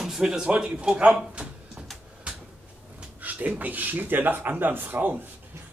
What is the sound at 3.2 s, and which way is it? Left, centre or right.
Speech, right.